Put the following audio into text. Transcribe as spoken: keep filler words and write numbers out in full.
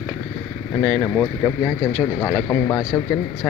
Anh em nào mua thì chốt giá cho em số điện thoại là không ba sáu chín.